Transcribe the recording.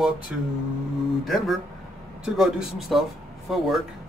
Up to Denver to go do some stuff for work.